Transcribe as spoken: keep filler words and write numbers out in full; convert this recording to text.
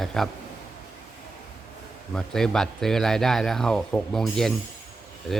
นะครับ มาซื้อบัตรซื้ออะไรได้แล้วหกโมงเย็น หรือ